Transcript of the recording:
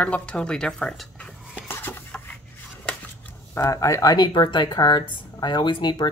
Look totally different. But I need birthday cards. I always need birthday.